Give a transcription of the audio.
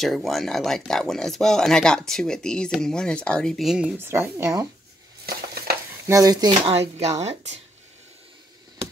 One. I like that one as well. And I got two of these, and one is already being used right now. Another thing I got.